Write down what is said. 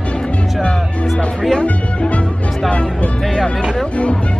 Mi kombucha está fría, está en botella vidrio.